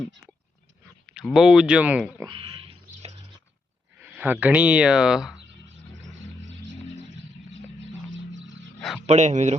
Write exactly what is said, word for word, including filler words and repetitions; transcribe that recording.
બહુ જ ઘણી પડે મિત્રો.